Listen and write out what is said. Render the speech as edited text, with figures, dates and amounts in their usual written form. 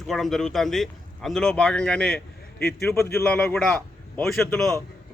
జరుగుతుంది. అందులో భాగంగానే ఈ తిరుపతి జిల్లాలో కూడా భవిష్యత్తులో.